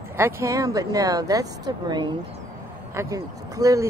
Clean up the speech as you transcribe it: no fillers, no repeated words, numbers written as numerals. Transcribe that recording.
I can, but no, that's the ring. I can clearly